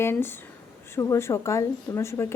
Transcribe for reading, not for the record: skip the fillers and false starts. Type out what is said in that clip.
Friends, শুভ সকাল। তোমরা সবাই।